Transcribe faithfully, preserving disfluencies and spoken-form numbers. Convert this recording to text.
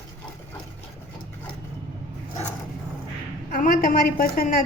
આમાં તમારી પસંદના.